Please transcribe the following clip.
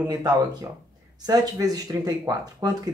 Mental aqui, ó. 7 vezes 34, quanto que